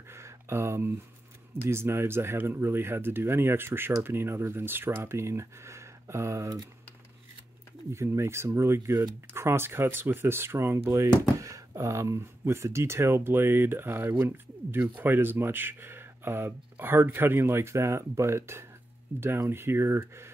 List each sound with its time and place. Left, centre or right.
0.1 s a sound: right
1.6 s speech: right
7.9 s speech: right